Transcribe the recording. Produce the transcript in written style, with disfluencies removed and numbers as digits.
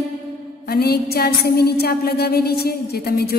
અને એક 4 સેમીની ચાપ લગાવેલી છે, જે તમે જોઈ.